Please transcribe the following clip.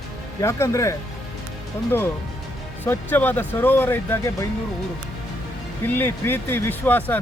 ಯಾಕಂದರೆ ಒಂದು ಸ್ವಚ್ಛವಾದ ಸರೋವರ ಇದ್ದಾಗೆ ಬೈಂದೂರು ಊರು. ಇಲ್ಲಿ ಪ್ರೀತಿ, ವಿಶ್ವಾಸ.